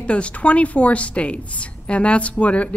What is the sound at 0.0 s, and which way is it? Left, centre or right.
A woman's voice, left.